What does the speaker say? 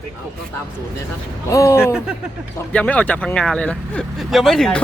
ก็ตามสูตรเนี่ยครับ โอ้ ยังไม่ออกจากพังงาเลยนะ ยังไม่ถึง